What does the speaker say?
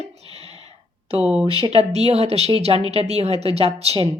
তো সেটা দিয়ে হয়তো, সেই জার্নিটা দিয়ে হয়তো যাচ্ছেন।